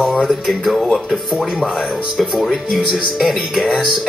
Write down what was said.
Car that can go up to 40 miles before it uses any gas.